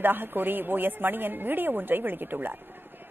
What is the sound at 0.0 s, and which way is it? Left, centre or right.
Speech, right.